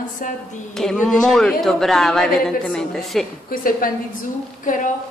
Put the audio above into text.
Che è Di Rio de Janeiro, molto brava, prima delle persone. evidentemente, sì. Questo è il pan di zucchero.